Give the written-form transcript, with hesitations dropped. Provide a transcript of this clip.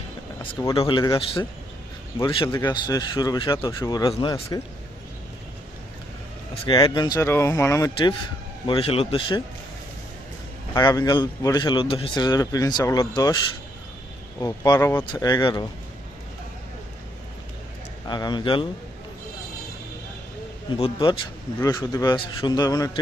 আজকে পটুয়াখালী থেকে আসছে, বরিশাল থেকে আসছে সুরভি 7 ও শুভরাজ 9। আজকে অ্যাডভেঞ্চার ও মানামের ট্রিপ বরিশাল উদ্দেশ্যে। আগামীকাল বরিশাল উদ্দেশ্যে ছেড়ে যাবে প্রিন্স আওলাদ 10 ও পারাবত 11। আগামীকাল বুধবার, বৃহস্পতিবার সুন্দরবনের ট্রিপ।